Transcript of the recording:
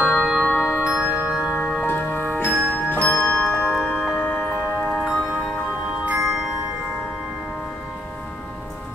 (no speech)